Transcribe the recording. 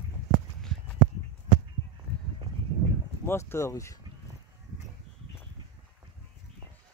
ମସ୍ତ ଲାଗୁଛେ।